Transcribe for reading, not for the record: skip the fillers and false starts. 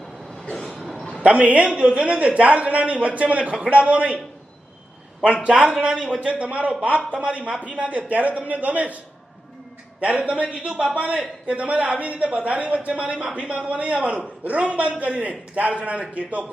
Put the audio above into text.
તમે એમ જોજો ને કે ચાર જણાની વચ્ચે મને ખખડાવો નહીં, પણ ચાર જણાની વચ્ચે તમારો બાપ તમારી માફી માંગે ત્યારે તમને ગમે છે. ત્યારે તમે કીધું બાપાને કે તમારે આવી રીતે બધાની વચ્ચે મારી માફી માંગવા નહીં આવવાનું, રૂમ બંધ કરીને ચાર જણાને કહેતો.